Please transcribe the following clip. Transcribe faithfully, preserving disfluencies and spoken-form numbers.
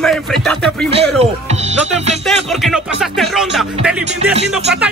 Me enfrentaste primero. No te enfrenté porque no pasaste ronda. Te eliminé haciendo fatal.